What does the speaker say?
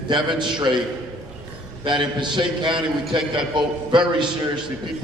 Demonstrate that in Passaic County we take that vote very seriously. People